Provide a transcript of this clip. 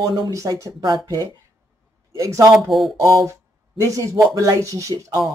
Normally say to Brad Pitt, example of this is what relationships are.